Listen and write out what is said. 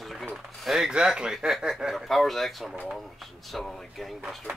Are good. Exactly. We got Powers X #1, which is selling like gangbuster.